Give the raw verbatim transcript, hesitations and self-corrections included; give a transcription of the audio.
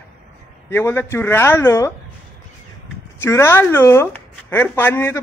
ये बोलता चुरा लो, चुरा लो, अगर पानी नहीं तो।